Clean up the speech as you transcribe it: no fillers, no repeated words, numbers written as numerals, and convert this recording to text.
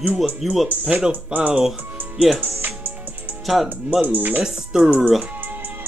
You a pedophile. Yeah. Child molester.